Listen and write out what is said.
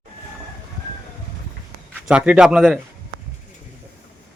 চাকরিটা আপনাদের।